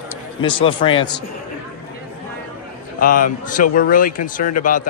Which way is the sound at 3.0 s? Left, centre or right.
Left.